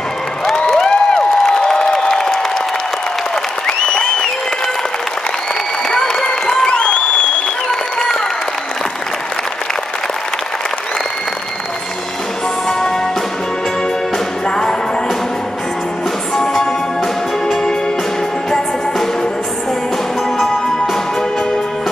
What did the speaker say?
Like I used to kiss you, does it feel the same?